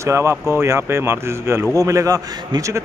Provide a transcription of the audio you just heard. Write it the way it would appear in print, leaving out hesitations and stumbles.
इसके अलावा आपको यहाँ पे मारुति सुजुकी का लोगो मिलेगा। नीचे के।